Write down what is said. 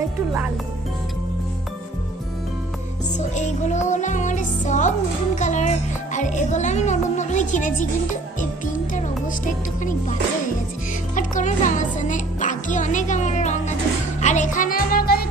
একটু লাল। সো এইগুলো হলো আমার সব নতুন কালার, আর এগুলো আমি নতুন নতুন কিনেছি, কিন্তু এই পিঙ্কটার অবস্থা একটুখানি বাজে হয়ে গেছে, বাট কোনো সমস্যা নেই, বাকি অনেক আমার রং আছে। আর এখানে আমার কাছে